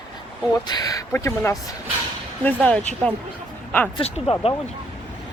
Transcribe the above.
От, потім у нас, не знаю, чи там. А, це ж туди, да, Оль?